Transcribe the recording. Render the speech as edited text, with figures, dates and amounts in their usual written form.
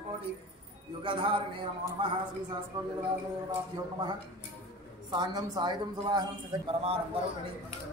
కోటి యుగధారిణే నమో నమః. శ్రీ సహస్రకోటి నమః. సాంగం సాయుధం సువాహనం సిద్ధ పరమానందరూపిణి.